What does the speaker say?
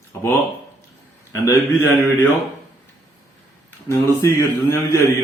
അപ്പോ എന്റെ ബിരിയാണി വീഡിയോ നിങ്ങൾ സ്വീകരിച്ചെന്ന് ഞാൻ വിചാരിക്കുന്നു.